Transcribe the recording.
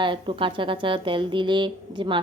একটু কাঁচা কাঁচা তেল দিলে যে মাছ।